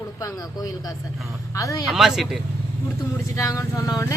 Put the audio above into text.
கொடுப்பாங்க கோயில் காசை. அதுவும் அம்மா சீட்டு கொடுத்து முடிச்சிட்டாங்கன்னு சொன்ன உடனே.